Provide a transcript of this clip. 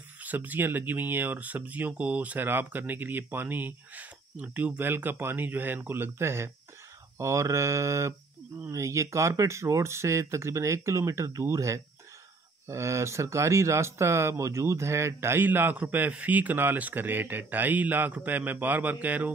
सब्जियां लगी हुई हैं और सब्जियों को सैराब करने के लिए पानी, ट्यूबवेल का पानी जो है इनको लगता है। और ये कारपेट रोड से तकरीबन 1 किलोमीटर दूर है। सरकारी रास्ता मौजूद है। 2.5 लाख रुपए फ़ी कनाल इसका रेट है। 2.5 लाख रुपए, मैं बार बार कह रहा हूँ।